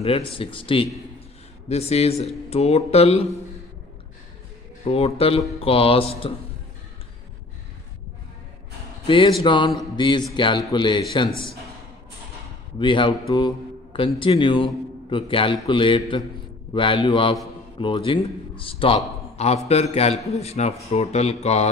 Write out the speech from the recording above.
160. This is total cost. Based on these calculations, we have to continue to calculate value of closing stock. After calculation of total cost.